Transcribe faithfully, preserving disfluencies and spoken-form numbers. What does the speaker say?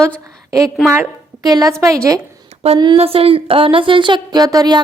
एक माळ केलाच पाहिजे, पण नसेल नसेल शक्य तर या.